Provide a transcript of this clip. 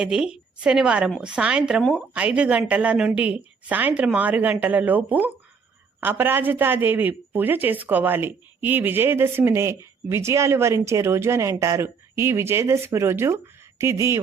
ఇది శనివారము సాయంత్రము 5 గంటల నుండి సాయంత్రం 6 గంటల లోపు అపరాజితాదేవి పూజ చేసుకోవాలి. ఈ విజయదశమినే విజయాలు వరించే రోజు అని అంటారు. ఈ విజయదశమి రోజు తిథి,